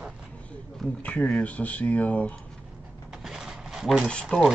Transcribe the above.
I'm curious to see where the store